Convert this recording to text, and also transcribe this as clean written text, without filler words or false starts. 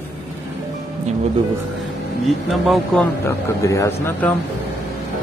Не буду выходить на балкон, так как грязно там.